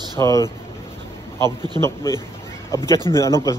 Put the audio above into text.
So I'll be picking up, I'll be getting it along as